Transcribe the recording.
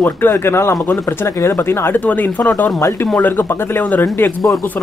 ஒர்க்கில் இருக்கிறனால நமக்கு வந்து பிரச்சனை கிடையாது. பார்த்தீங்கன்னா அடுத்து வந்து inferno tower multi மோட்ல இருக்கு. பக்கத்துலேயே வந்து 2 எக்ஸ்போ இருக்கும். ஸோ.